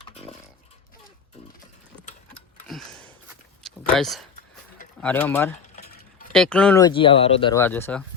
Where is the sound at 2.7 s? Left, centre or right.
Centre.